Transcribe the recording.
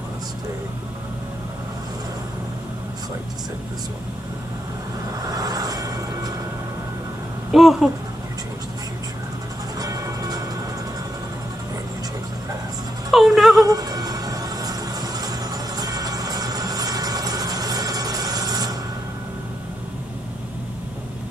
Want to stay. Fight to save this one. Oh. You change the future. And you change the past. Oh no.